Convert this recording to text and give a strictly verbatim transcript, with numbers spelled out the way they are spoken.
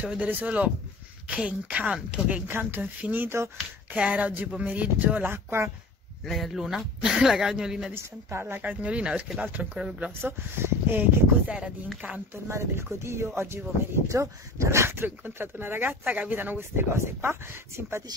Faccio vedere solo che incanto, che incanto infinito che era oggi pomeriggio l'acqua, la luna, la cagnolina di Chantal, la cagnolina perché l'altro è ancora più grosso, e che cos'era di incanto il mare del Cotillo oggi pomeriggio. Tra l'altro ho incontrato una ragazza, capitano queste cose qua, simpaticissima.